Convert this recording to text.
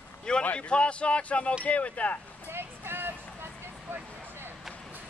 You want to do paw socks? I'm okay with that. Thanks, Coach. That's good sportsmanship.